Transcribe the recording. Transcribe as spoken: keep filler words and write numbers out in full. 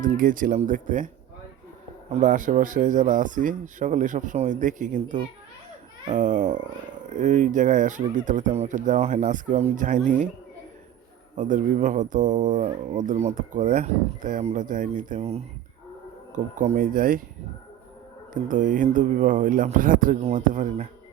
গিয়েছিলাম দেখতে। আমরা আশেপাশে যারা আছি সকলে সবসময় দেখি, কিন্তু এই জায়গায় আসলে ভিতরে তেমন একটা যাওয়া হয় না। আজকেও আমি যাইনি, ওদের বিবাহ তো ওদের মতো করে, তাই আমরা যাইনি তেমন, খুব কমই যাই। কিন্তু এই হিন্দু বিবাহ হইলে আমরা রাত্রে ঘুমাতে পারি না।